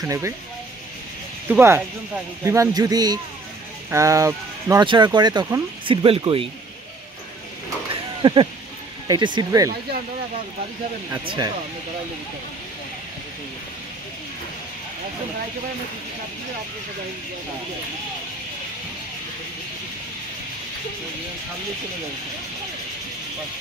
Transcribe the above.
নেবে। তুবা, বিমান যদি নড়াচড়া করে তখন সিট বেল্ট কই? এটা সিট বেল্ট। আচ্ছা।